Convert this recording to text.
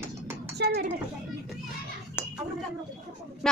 चल मेरे घर।